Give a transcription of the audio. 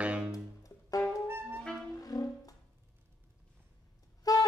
(no speech)